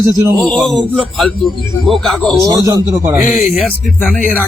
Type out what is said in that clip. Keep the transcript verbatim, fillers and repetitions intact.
ও- ও- তৃণমূল কংগ্রেস। ওগুলো ফালতু ও কাগজ ষড়যন্ত্র করা এই হেয়ার স্ট্রিট থানায় এর।